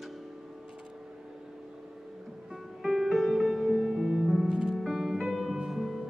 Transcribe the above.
(no speech)